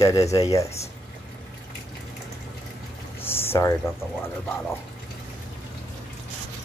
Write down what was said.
That is a yes. Sorry about the water bottle.